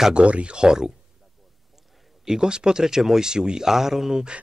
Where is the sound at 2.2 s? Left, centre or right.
Right.